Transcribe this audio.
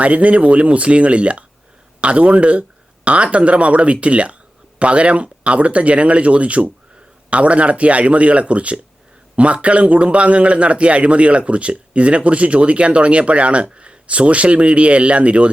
മരുന്നിന് പോലും മുസ്ലിങ്ങളില്ല. അതുകൊണ്ട് ആ തന്ത്രം അവിടെ വിറ്റില്ല. പകരം അവിടുത്തെ ജനങ്ങൾ ചോദിച്ചു അവിടെ നടത്തിയ അഴിമതികളെക്കുറിച്ച്, മക്കളും കുടുംബാംഗങ്ങളും നടത്തിയ അഴിമതികളെക്കുറിച്ച്. ഇതിനെക്കുറിച്ച് ചോദിക്കാൻ തുടങ്ങിയപ്പോഴാണ് സോഷ്യൽ മീഡിയ എല്ലാം നിരോധിച്ചത്.